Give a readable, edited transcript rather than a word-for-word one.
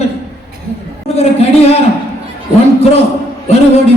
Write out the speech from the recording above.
கடிகாரம் 1 crore, 1 கோடி.